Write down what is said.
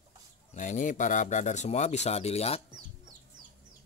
Nah, ini para brother semua bisa dilihat.